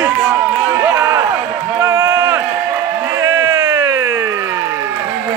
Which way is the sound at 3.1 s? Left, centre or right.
Centre.